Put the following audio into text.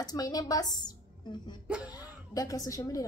At my neighbors, Dark ya social media.